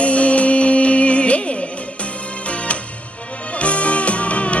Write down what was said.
耶。